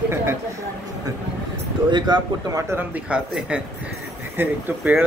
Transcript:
तो एक आपको टमाटर हम दिखाते हैं। एक तो पेड़।